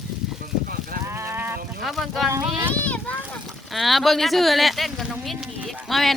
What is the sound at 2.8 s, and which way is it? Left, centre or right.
Speech, left.